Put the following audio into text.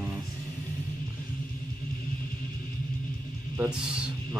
That's